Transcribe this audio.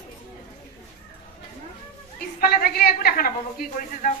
পিছফালে থাকিলে একো দেখা নাপাব কি কৰিছে, যাওক।